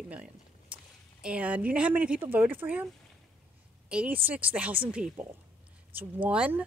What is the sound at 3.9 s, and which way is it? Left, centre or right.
A woman's voice, centre.